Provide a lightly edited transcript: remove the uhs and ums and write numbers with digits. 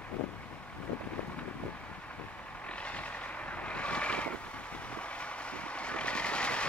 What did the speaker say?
(no speech)